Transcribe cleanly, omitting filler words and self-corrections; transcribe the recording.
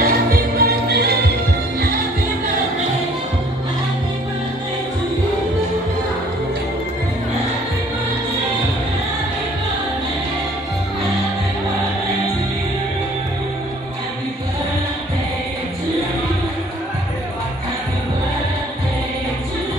Happy birthday, happy birthday, happy birthday to you. Happy birthday, happy birthday, happy birthday to you. Happy birthday to you. Happy birthday to